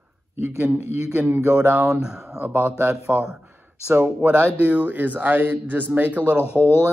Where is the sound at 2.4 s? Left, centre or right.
Right.